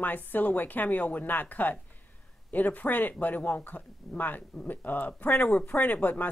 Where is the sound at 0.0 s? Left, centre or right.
Left.